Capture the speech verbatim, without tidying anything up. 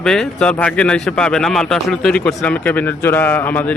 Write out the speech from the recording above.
যার ভাগ্যে নাই সে পাবে না। মালটা আসলে তৈরি করছিলাম ক্যাবিনেট জোড়া আমাদের।